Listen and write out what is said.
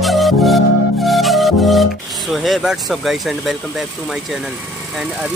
So hey what's up guys and welcome back to my channel. And अभी।